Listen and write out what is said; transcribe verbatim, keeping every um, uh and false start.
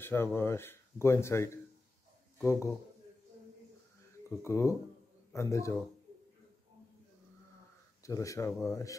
शाबाश, go inside, go go Kuku, अंदर जाओ, चलो शाबाश।